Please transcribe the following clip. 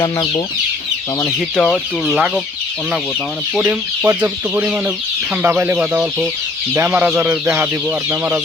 রাখবো, তার মানে হিটটা একটু লাঘব রাখবো, তার মানে পর্যাপ্ত পরিমাণে ঠান্ডা পাইলে বা অল্প বেমার আজারের দেখা দিব। আর বেমার আজার।